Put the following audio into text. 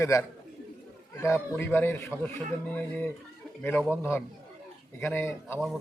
এটা পরিবারের সদস্যদের নিয়ে যে মেলবন্ধন, এখানে আমার মতো।